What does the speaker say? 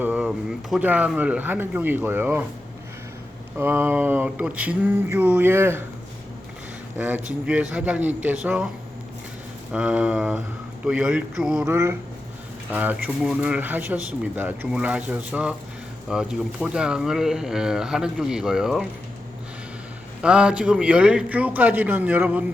포장을 하는 중이고요. 또 진주의 사장님께서 또 10주를 주문을 하셨습니다. 주문을 하셔서 지금 포장을 하는 중이고요. 지금 10주까지는 여러분.